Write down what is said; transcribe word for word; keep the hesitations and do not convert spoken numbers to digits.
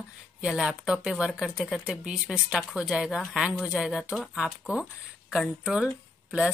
या लैपटॉप पे वर्क करते करते बीच में स्टक हो जाएगा, हैंग हो जाएगा, तो आपको कंट्रोल प्लस।